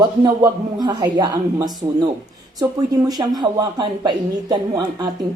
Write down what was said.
Wag na wag mong hahayaang masunog. So pwede mo siyang hawakan, painitan mo ang ating